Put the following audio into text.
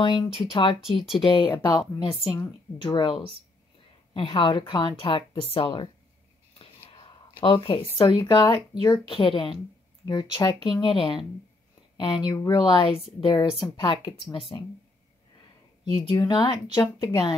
Going to talk to you today about missing drills and how to contact the seller. Okay, so you got your kit in, you're checking it in, and you realize there are some packets missing. You do not jump the gun.